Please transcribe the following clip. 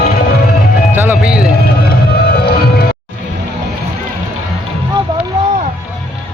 ચાલો પી લે.